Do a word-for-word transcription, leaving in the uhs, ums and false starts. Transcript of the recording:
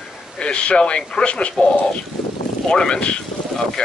Is selling Christmas balls, ornaments, okay.